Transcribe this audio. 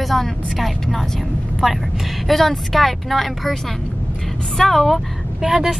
Was on Skype, not Zoom, whatever. It was on Skype, not in person. So we had this